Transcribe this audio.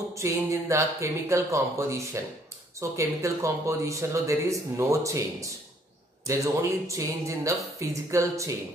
Change in the chemical composition. So chemical composition లో there is no change, there is only change in the physical change.